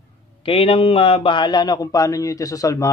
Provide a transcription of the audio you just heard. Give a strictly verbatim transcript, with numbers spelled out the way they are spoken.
Kayo nang uh, bahala na kung paano nyo ito sosolve mga.